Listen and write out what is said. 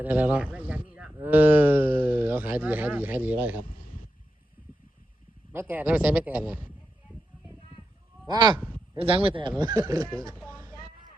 ได้แล้วเนาะ นั่นอย่างนี้นะ เออเอาหายดีหายดีหายดีไว้ครับ แม่แตนนะไม่ใช่แม่แตนนะ ว้าเป็นยังไม่แตน